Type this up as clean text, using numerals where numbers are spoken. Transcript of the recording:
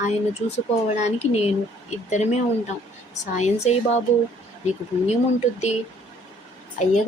ఆయన్ను చూసుకోవడానికి నేను, ఇద్దరమే ఉంటాం. సాయం సెయ్యి బాబూ! నీకు పుణ్యం వుంటుంది.